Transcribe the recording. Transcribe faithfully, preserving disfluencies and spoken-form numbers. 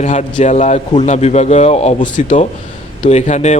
জেলা, খুলনা বিভাগে অবস্থিত। তো এখানে।